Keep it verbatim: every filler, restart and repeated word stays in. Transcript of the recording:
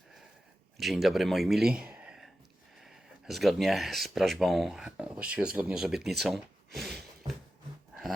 Dzień dobry, moi mili. Zgodnie z prośbą, właściwie zgodnie z obietnicą.